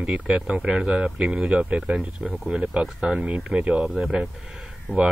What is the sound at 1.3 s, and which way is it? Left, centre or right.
Speech, right.